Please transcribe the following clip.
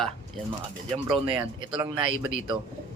Yan mga kabel. Yung brown na yan. Ito lang naiba dito.